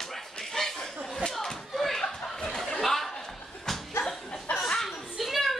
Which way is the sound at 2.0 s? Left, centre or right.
Centre.